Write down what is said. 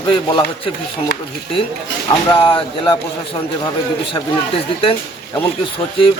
বলা হচ্ছে সমগ্র ভিত্তিহীন। আমরা জেলা প্রশাসন যেভাবে বিডিও সাহেবকে নির্দেশ দিতেন, এমনকি সচিব।